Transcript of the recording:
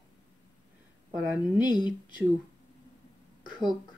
But I need to cook.